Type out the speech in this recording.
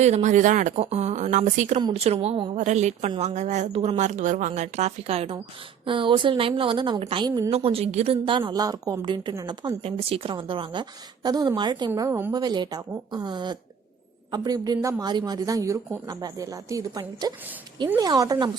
இது மாதிரி தான் நடக்கும். நம்ம சீக்கிரம் முடிச்சிருவோம், அவங்க வர லேட் பண்ணுவாங்க, வேறு தூரமாக இருந்து வருவாங்க, டிராஃபிக் ஆகிடும். ஒரு சில டைமில் வந்து நமக்கு டைம் இன்னும் கொஞ்சம் இருந்தால் நல்லாயிருக்கும் அப்படின்ட்டு நினைப்போம். அந்த டைமில் சீக்கிரம் வந்துடுவாங்க. அதுவும் இந்த மழை டைமில் ரொம்பவே லேட் ஆகும். அப்படி இப்படின்னு தான் மாறி மாறி தான் இருக்கும். நம்ம அது எல்லாத்தையும் இது பண்ணிவிட்டு இந்த ஆர்டர் நம்ம.